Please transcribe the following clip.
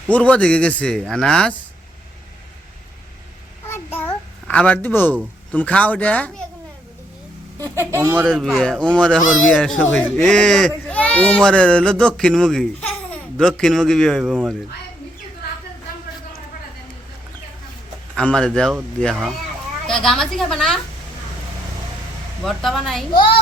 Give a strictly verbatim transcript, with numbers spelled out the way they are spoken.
পূর্ব দিকে গেছে আনাস। আবার দিব, তুমি খাও এটা। উমরের বিয়ে, উমরের আবার বিয়ে সব হয়েছে। এ উমরের হলো দক্ষিণমুখী, দক্ষিণমুখী বিয়ে হইব উমরের। আমারে দাও, দিয়া হ। তা গামাছি খাবে না? ভর্তা বানাই।